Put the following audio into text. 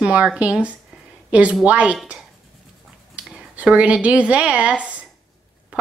Markings is white. So we're going to do this.